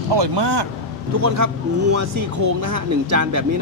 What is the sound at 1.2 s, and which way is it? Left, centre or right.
Speech, right.